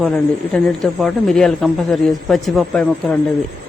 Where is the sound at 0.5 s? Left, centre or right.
Centre.